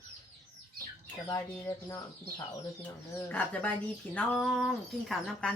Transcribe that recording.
สบายดีเด้อพี่น้องกินข้าวเด้อพี่น้องเด้อ กราบสบายดีพี่น้องกินข้าวน้ำกัน